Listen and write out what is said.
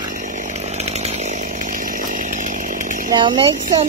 Now make some